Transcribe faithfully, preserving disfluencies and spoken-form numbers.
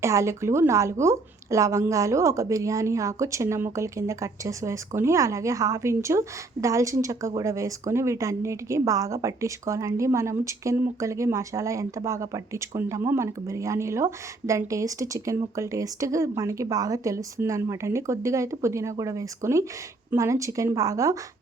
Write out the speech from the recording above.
యాలకులు, నాలుగు లవంగాలు, ఒక బిర్యానీ ఆకు చిన్న ముక్కల కింద కట్ చేసి వేసుకొని, అలాగే హాఫ్ ఇంచు దాల్చిన చెక్క కూడా వేసుకొని వీటన్నిటికీ బాగా పట్టించుకోవాలండి. మనం చికెన్ ముక్కలకి మసాలా ఎంత బాగా పట్టించుకుంటామో మనకు బిర్యానీలో దాని టేస్ట్, చికెన్ ముక్కల టేస్ట్ మనకి బాగా తెలుస్తుంది అనమాట అండి. కొద్దిగా అయితే పుదీనా కూడా వేసుకొని మనం చికెన్ బాగా.